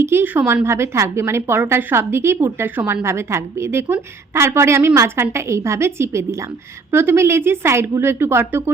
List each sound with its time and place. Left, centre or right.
0.0 s a woman's voice: right